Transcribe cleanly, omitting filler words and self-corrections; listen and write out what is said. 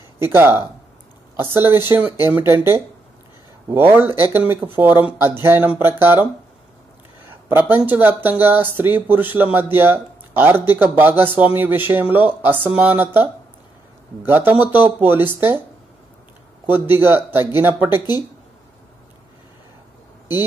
ఇక అసలు విషయం ఏమిటంటే, world economic forum అధ్యయనం ప్రకారం ప్రపంచవ్యాప్తంగా స్త్రీ పురుషుల మధ్య ఆర్థిక భాగస్వామ్య విషయంలో అసమానత గతముతో పోలిస్తే కొద్దిగా తగ్గినప్పటికీ ఈ